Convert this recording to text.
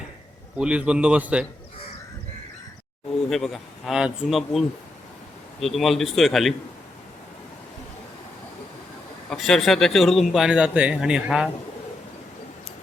Police बंदोबस्त आहे. हो, हे बघा, हा जुना पूल जो तुम्हाला दिसतोय खाली, अक्षरशः त्याच्यावरून पाणी जात आहे आणि हा.